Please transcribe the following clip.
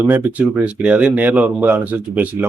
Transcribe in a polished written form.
எதுவுமே fixed price கிடையாது. நேரில் வரும்போது அனுசரித்து பேசிக்கலாம்.